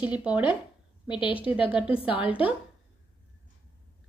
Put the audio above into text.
Chilli powder, మీ టేస్ట్కి తగ్గట్టు salt.